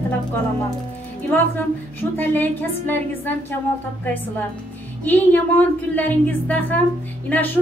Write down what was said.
Tilab qolaman. Ilohim, shu tanlagan kasblaringizdan kamol topgaysizlar. Eng yomon kunlaringizda ham ina shu.